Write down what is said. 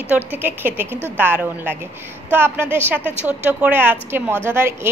ভিতর থেকে খেতে কিন্তু দারুণ লাগে। তো আপনাদের সাথে ছোট্ট করে আজকে মজাদার।